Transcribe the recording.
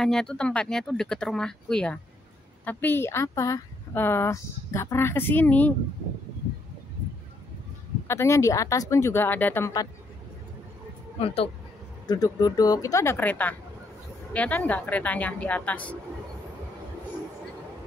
Hanya tuh tempatnya tuh deket rumahku ya. Tapi apa, nggak pernah kesini. Katanya di atas pun juga ada tempat untuk duduk-duduk. Itu ada kereta. Kelihatan nggak keretanya di atas?